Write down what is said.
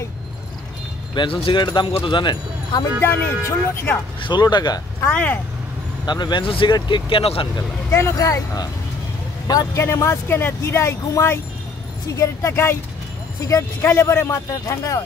Benson সিগারেটের দাম কত জানেন? আমি জানি 16 টাকা। 16 টাকা? হ্যাঁ। তা আপনি বেনসন সিগারেট কেন খান খেলা? কেন খাই? হ্যাঁ। ভাত কেনে, মাছ কেনে, জিরাই, ঘুমাই, সিগারেটটা খাই। সিগারেট খাইলে পরে মাথা ঠান্ডা হয়।